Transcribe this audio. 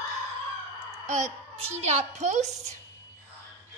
T dot post.